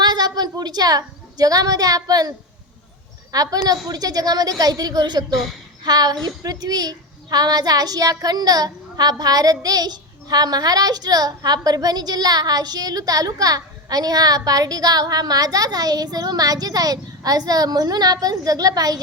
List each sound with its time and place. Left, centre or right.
0.0 s a woman's voice: right
3.3 s a woman's voice: right